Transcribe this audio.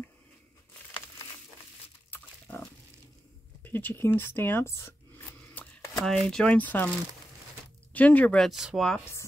Peachy Keen stamps. I joined some gingerbread swaps.